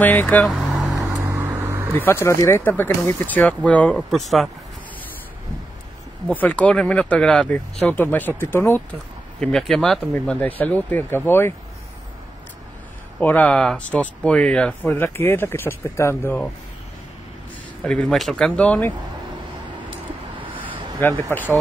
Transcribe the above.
Domenica rifaccio la diretta perché non mi piaceva come ho postato. Monfalcone meno 3 gradi. Saluto il maestro Tito Nut che mi ha chiamato, mi manda i saluti anche a voi. Ora sto poi fuori dalla chiesa che sto aspettando arrivi il maestro Candoni, grande persona.